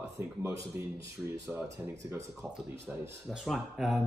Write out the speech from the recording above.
I think most of the industry is tending to go to copper these days. That's right.